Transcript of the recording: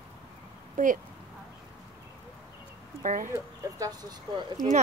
Wait. Bruh. If that's the score. If No.